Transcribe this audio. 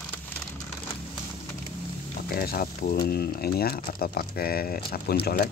Pakai sabun ini ya, atau pakai sabun colek.